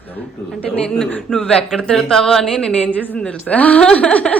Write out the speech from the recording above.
అంటే నేను నువ్వు ఎక్కడ తిడతావో అని నేను ఏం చేసింది తెలుసా?